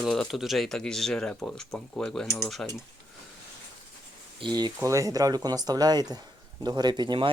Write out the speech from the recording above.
А тут вже і так і жере по шпонку, якби гнилу шайбу. І коли гідравліку наставляєте, догори піднімаєте.